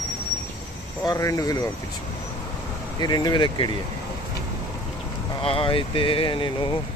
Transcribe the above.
వారు 2000 పంపించు. ఈ 2000 ఎక్కడి? అయితే నేను.